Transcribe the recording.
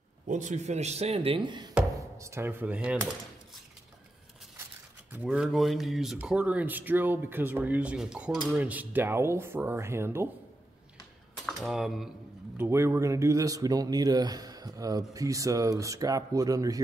Once we finish sanding, it's time for the handle. We're going to use a 1/4 inch drill because we're using a 1/4 inch dowel for our handle. The way we're going to do this, we don't need a piece of scrap wood under here.